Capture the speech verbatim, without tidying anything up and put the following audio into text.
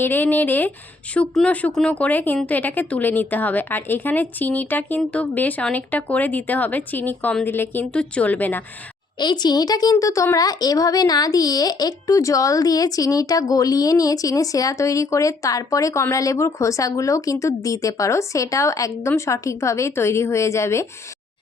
নেড়ে নেড়ে শুকনো শুকনো করে কিন্তু এটাকে তুলে নিতে হবে। আর এখানে চিনিটা কিন্তু বেশ অনেকটা করে দিতে হবে, চিনি কম দিলে কিন্তু চলবে না। এই চিনিটা কিন্তু তোমরা এভাবে না দিয়ে একটু জল দিয়ে চিনিটা গলিয়ে নিয়ে চিনি শিরা তৈরি করে তারপরে কমলা লেবুর খোসাগুলোও কিন্তু দিতে পারো, সেটাও একদম সঠিকভাবেই তৈরি হয়ে যাবে।